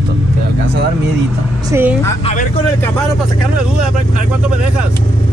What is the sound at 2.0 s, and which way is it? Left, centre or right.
Speech, left.